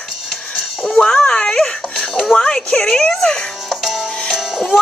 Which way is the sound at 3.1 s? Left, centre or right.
Centre.